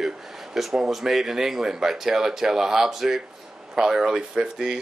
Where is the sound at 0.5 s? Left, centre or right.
Centre.